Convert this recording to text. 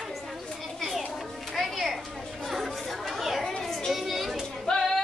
Right here. Here.